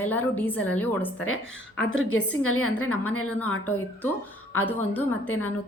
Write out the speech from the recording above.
ಎಲ್ಲರೂ ಡೀಸೆಲಲ್ಲಿ ಓಡಿಸ್ತಾರೆ. ಅದ್ರ ಗೆಸ್ಸಿಂಗಲ್ಲಿ ಅಂದರೆ ನಮ್ಮನೇಲೂ ಆಟೋ ಇತ್ತು, ಅದು ಒಂದು. ಮತ್ತು ನಾನು.